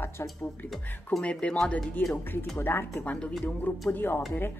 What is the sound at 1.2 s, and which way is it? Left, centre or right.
Speech, left.